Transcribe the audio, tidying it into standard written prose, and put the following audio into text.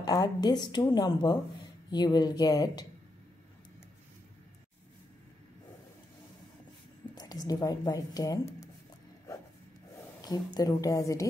Add this two number, you will get, that is divide by 10, keep the root as it